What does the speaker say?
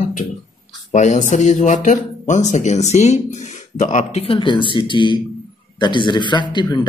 Water. Why answer is water? Once again, see the optical density, that is refractive index.